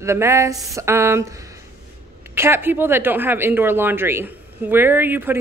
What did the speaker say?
The mess. Cat people that don't have indoor laundry, where are you putting